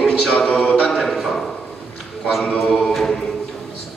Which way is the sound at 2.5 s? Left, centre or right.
Centre.